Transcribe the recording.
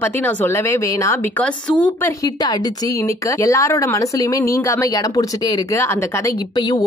பத்தி நான் சொல்லவே வேணாம். Because super hit அடிச்சு இன்னைக்கு எல்லாரோட மனசுலயுமே நீங்காம இடம் பிடிச்சிட்டே இருக்கு. அந்த கதை இப்பயும்.